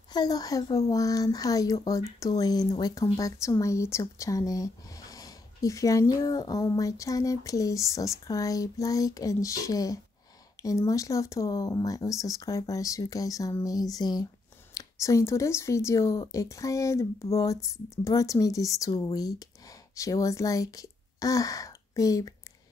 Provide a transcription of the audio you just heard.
Hello everyone, how you all doing? Welcome back to my YouTube channel. If you are new on my channel, please subscribe, like and share. And much love to all my old subscribers, you guys are amazing. So in today's video, a client brought me this 2 wig. She was like, ah babe,